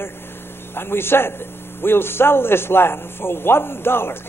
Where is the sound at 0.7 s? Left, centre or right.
Left.